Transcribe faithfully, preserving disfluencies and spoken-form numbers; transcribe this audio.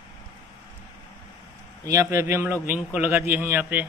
यहाँ पे अभी हम लोग विंग को लगा दिए हैं यहाँ पे।